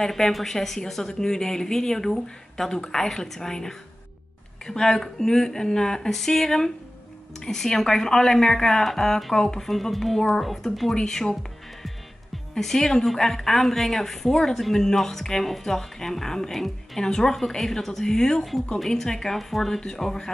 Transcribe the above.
Bij de pamper sessie als dat ik nu de hele video doe. Dat doe ik eigenlijk te weinig. Ik gebruik nu een serum. Een serum kan je van allerlei merken kopen. Van Babor of de Body Shop. Een serum doe ik eigenlijk aanbrengen voordat ik mijn nachtcreme of dagcreme aanbreng. En dan zorg ik ook even dat dat heel goed kan intrekken voordat ik dus overga.